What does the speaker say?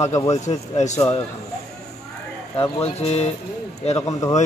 আমাকে বলছে এসো এখানে। তা বলছি এরকম তো হয়ে।